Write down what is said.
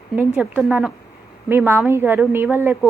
నేను చెప్తున్నాను. మీ మామయ్య గారు నీ వల్లే.